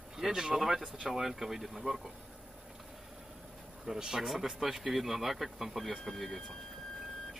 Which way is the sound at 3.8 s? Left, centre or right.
Centre.